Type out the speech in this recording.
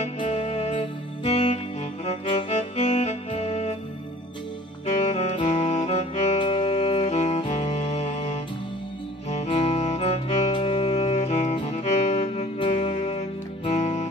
(no speech)